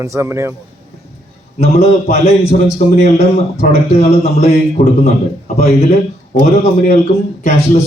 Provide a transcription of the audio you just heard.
കമ്പനിയും നമ്മൾ പല ഇൻഷുറൻസ് കമ്പനികളുടെയും പ്രൊഡക്റ്റുകൾ നമ്മൾ കൊടുക്കുന്നുണ്ട്. അപ്പൊ ഇതിൽ ഓരോ കമ്പനികൾക്കും ക്യാഷ്ലെസ്.